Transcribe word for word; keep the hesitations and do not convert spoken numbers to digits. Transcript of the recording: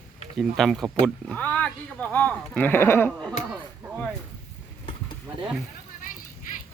กินตำข้าวปุ้น อ่ากินกับบ่ฮ้อ โอ้ย มาเด้อ